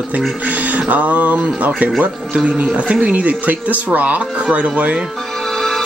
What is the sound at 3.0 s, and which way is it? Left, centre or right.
Speech, right.